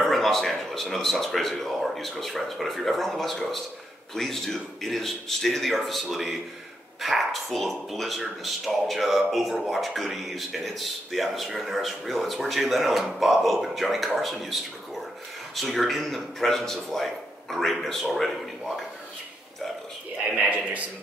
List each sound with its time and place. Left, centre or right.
0.0 s speech: centre
20.2 s a man's voice: right